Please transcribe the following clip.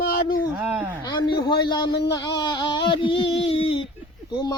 মানুষ, আমি হইলাম নারী। তোমার।